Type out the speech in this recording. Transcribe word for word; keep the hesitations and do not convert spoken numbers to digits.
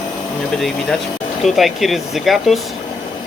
Nie będzie ich widać. Tutaj Kirys zygatus.